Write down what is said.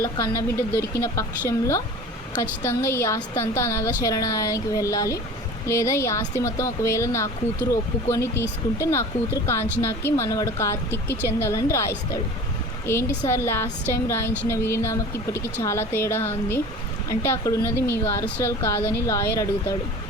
కన్నబిడ్డ దొరికిన పక్షంలో ఖచ్చితంగా ఈ ఆస్తి అంతా అనాథ శరణాలయానికి వెళ్ళాలి, లేదా ఈ ఆస్తి మొత్తం ఒకవేళ నా కూతురు ఒప్పుకొని తీసుకుంటే నా కూతురు కాంచనాకి మనవడు కార్తిక్కి చెందాలని రాయిస్తాడు. ఏంటి sir, last time రాయించిన వీలునామాకి ఇప్పటికీ చాలా తేడా ఉంది అంటే అక్కడ ఉన్నది మీ వారసురాలు కాదని లాయర్ అడుగుతాడు.